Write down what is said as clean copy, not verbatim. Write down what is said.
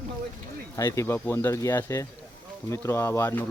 અહીંથી બાપુ અંદર ગયા છે. તો મિત્રો, આ બહારનું.